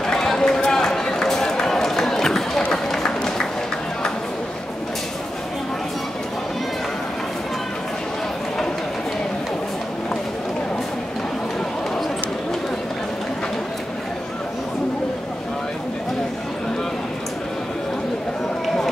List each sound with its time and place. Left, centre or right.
0.0 s run: centre